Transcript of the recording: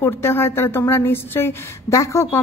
করতে হয়, তাহলে তোমরা নিশ্চয়ই দেখো।